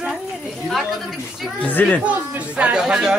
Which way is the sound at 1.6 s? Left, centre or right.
Left.